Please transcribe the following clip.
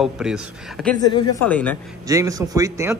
O preço. Aqueles ali eu já falei, né? Jameson foi 80.